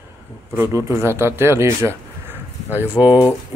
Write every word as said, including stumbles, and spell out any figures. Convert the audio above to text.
O produto já tá até ali já. Aí eu vou.